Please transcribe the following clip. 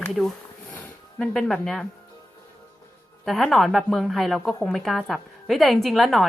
ให้ดู มันเป็นแบบเนี้ย แต่ถ้าหนอนแบบเมืองไทยเราก็คงไม่กล้าจับ เฮ้ยแต่จริงๆแล้วหนอน